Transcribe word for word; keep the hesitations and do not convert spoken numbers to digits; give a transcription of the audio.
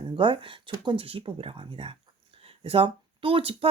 걸 조건 제시법이라고 합니다. 그래서 또 집합.